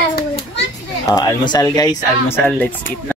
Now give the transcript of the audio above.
Oh, almusal guys, almusal. Let's eat na.